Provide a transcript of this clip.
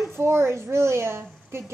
4 is really a good